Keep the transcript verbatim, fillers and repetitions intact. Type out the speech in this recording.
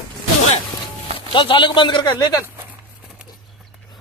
चल साले को बंद करके ले चल।